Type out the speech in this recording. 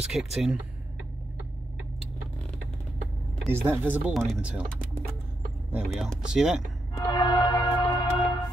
Kicked in. Is that visible? I can't even tell. There we are. See that?